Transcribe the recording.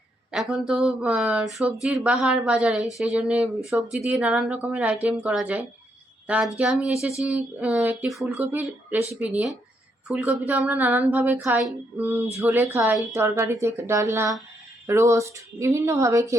এখন তো সবজির বাহার বাজারে, সেই জন্যে সবজি দিয়ে নানান রকমের আইটেম করা যায়। তা আজকে আমি এসেছি একটি ফুলকপির রেসিপি নিয়ে। ফুলকপি তো আমরা নানানভাবে খাই, ঝোলে খাই, তরকারিতে, ডালনা, রোস্ট, বিভিন্নভাবে খেয়ে।